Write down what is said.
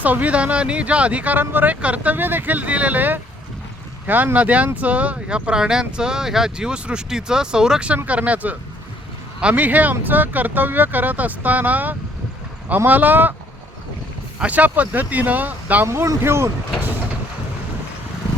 संविधानाने ज्या अधिकारांवर एक कर्तव्य देखील दिलेले आहे, ह्या नद्यांचं, ह्या प्राण्यांचं, ह्या जीवसृष्टीचं संरक्षण करण्याचं आम्ही हे आमचं कर्तव्य करत असताना आम्हाला अशा पद्धतीनं डांबून ठेवून.